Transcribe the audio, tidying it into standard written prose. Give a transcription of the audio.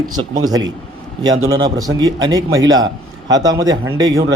चकमक झाली. या आंदोलनाप्रसंगी अनेक महिला हातामध्ये हंडे घेऊन.